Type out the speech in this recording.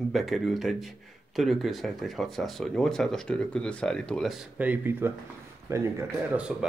Bekerült egy törölközőszállító, egy 600x800-as törölközőszállító lesz beépítve. Menjünk át erre a szobába.